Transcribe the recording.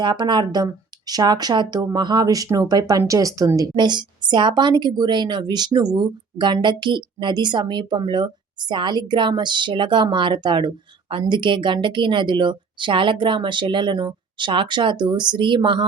శాపనార్థం సాక్షాత్తు మహావిష్ణువుపై పనిచేస్తుంది. శాపానికి గురైన విష్ణువు గండకి నది సమీపంలో శాలిగ్రామ శిలగా మారతాడు. అందుకే గండకీ నదిలో శాలగ్రామ శిలలను సాక్షాత్తు శ్రీ మహా.